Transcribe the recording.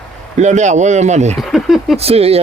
แล้วๆ ว่าแม่นบ่นี่ ซื้อเอ